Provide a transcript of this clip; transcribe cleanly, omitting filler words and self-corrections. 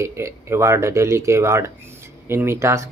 के अवार्ड है, डेली के अवार्ड। Enemy task.